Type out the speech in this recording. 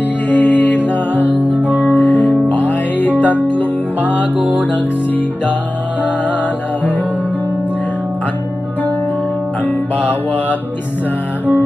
Silang may tatlong mago nagsidalaw at ang bawat isa.